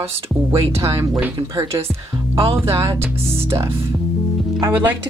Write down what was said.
Wait time, where you can purchase, all of that stuff. I would like to